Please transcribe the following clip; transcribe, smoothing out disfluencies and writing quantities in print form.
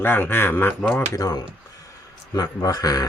ล่าง 5 มักบ่พี่น้อง มักบ่ 5